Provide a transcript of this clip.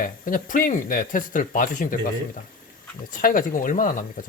그냥 프레임, 네, 테스트를 봐주시면 될 것 같습니다. 네, 차이가 지금 얼마나 납니까?